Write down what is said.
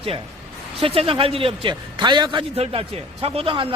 세차장 갈 일이 없지. 다이아까지 덜 닳지. 차 고장 안 나.